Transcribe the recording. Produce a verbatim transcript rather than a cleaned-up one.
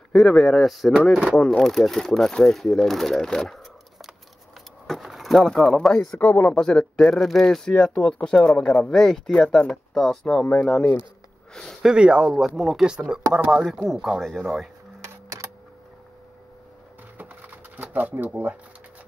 Hirveä ressi. No nyt on oikeesti, kun näitä veihtiä lentelee täällä. Ne alkaa olla vähissä. Kouvolan Pasille terveisiä. Tuotko seuraavan kerran veihtiä tänne taas? Nää on meinaa niin hyviä ollut, että mulla on kestänyt varmaan yli kuukauden jo noi. Nyt taas miukulle.